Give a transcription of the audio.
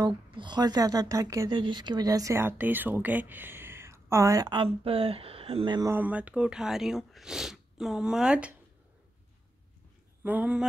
लोग बहुत ज़्यादा थक गए थे, जिसकी वजह से आते ही सो गए। और अब मैं मोहम्मद को उठा रही हूँ। मोहम्मद, मोहम्मद।